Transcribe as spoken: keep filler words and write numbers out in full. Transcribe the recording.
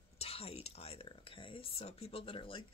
tight either, okay? So people that are like